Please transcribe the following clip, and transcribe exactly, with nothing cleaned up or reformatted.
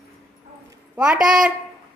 Water.